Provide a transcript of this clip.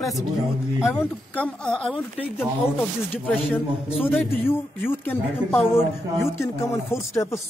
Youth. I want to take them out of this depression so that the youth can be empowered, youth can come on four steps.